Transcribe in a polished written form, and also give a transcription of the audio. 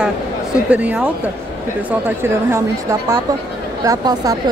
Super em alta, que o pessoal tá tirando realmente da papa pra passar